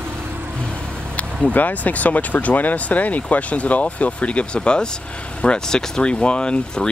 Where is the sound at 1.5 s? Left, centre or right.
Left.